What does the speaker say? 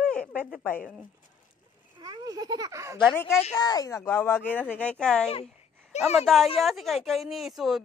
Pwede pa yun. Dali, Kay Kay. Nagwawagi na si Kay Kay. Ah, madaya si Kay Kay ni Isod.